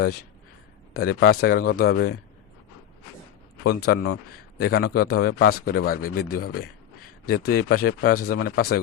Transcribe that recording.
তাহলে 5 11 কত হবে? 55। এখানেও কত হবে? 5 করে বাড়বে, বৃদ্ধি হবে। যেহেতু এই পাশে 5 আছে, মানে 5।